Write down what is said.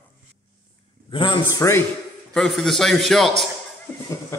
Grand three, both with the same shot.